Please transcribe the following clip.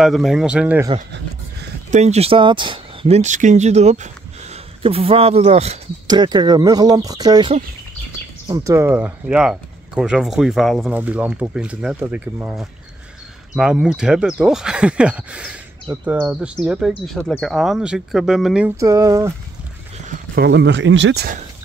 Uit mijn hengels in liggen. Tentje staat, winterskindje erop. Ik heb voor Vaderdag trekker muggenlamp gekregen. Want ja, ik hoor zoveel goede verhalen van al die lampen op internet dat ik hem maar moet hebben, toch? Ja. Dus die heb ik, die staat lekker aan. Dus ik ben benieuwd of er al een mug in zit.